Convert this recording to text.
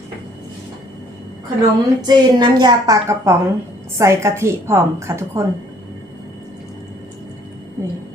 ขนมจีนน้ำยาปลากระป๋องใส่กะทิพร้อมค่ะทุกคน นี่